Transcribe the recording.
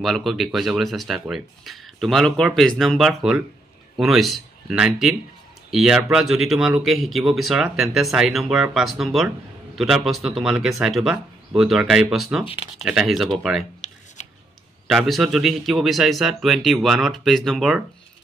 তোমালোকক দেখুৱাই যাবলৈ চেষ্টা কৰিম। তোমালোকৰ পেজ নম্বৰ হ'ল 19, 19। ইয়াৰ পৰা যদি তোমালোকে শিকিব বিচৰা, তেন্তে 4 নম্বৰ আৰু 5 নম্বৰ দুটা প্ৰশ্ন তোমালোকে চাই থবা, বহুত দৰকাৰী প্ৰশ্ন এটা আহি যাব পাৰে। তাৰপিছত যদি শিকিব বিচাৰিছা, 21ত পেজ নম্বৰ।